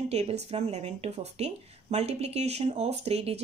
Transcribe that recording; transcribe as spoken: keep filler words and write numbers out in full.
Tables from eleven to fifteen. Multiplication of three digit.